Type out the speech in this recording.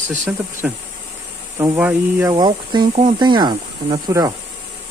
60%. Então vai, e o álcool contém água, é natural.